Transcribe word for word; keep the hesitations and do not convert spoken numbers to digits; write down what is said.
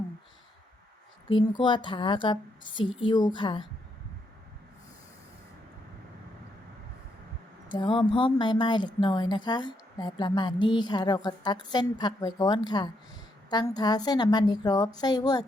กลิ่นคั่วถากับซีอิ๊วค่ะ จะหอมหอมไหม้ๆเล็กน้อยนะคะได้ประมาณนี้ค่ะเราก็ตักเส้นผักไว้ก่อนค่ะ ตั้งท้าใส่น้ำมันอีกรอบใส่หัว